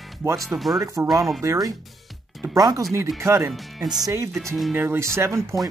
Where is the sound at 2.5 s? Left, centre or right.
Right.